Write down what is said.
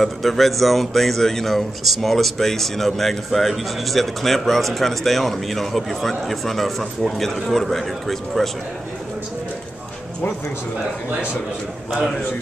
The red zone things are, smaller space, magnified. You just have to clamp routes and kind of stay on them. Hope your front four can get to the quarterback and create some pressure. One of the things that Andy said was that Rodgers.